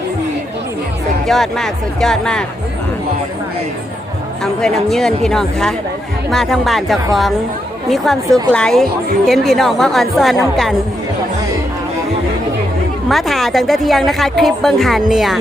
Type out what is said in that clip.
สุดยอดมากสุดยอดมาก อำเภอน้ำยืนพี่น้องคะ มาทั้งบ้านเจ้าของมีความสุขไหลเห็นพี่น้องมาออนซ่อนน้ำกัน มาถ่าตั้งแต่เที่ยงนะคะ คลิปเบิ้งหันเนี่ย